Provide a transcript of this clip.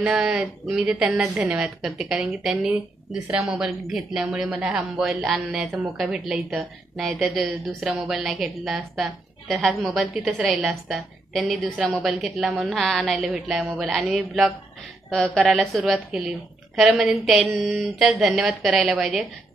मी ते त्यांनाच धन्यवाद करते, कारण की त्यांनी दुसरा मोबाईल घेतल्यामुळे मला हा मोबाईल आणण्याचा मौका भेटला इथं. नाहीतर दुसरा मोबाईल नाही घेतला असता तर हाच मोबाईल तिथंच राहिला असता. त्यांनी दुसरा मोबाईल घेतला म्हणून हा आणायला भेटला मोबाईल आणि मी ब्लॉग करायला सुरुवात केली. खरं म्हणजे त्यांचाच धन्यवाद करायला पाहिजे.